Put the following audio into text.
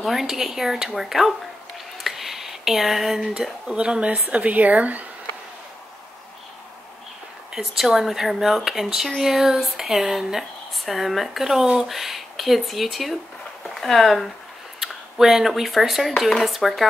Lauren to get here to work out. And little Miss over here is chilling with her milk and Cheerios and some good old kids YouTube. When we first started doing this workout,